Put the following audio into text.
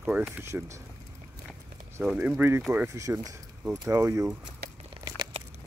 Coefficient. So an inbreeding coefficient will tell you.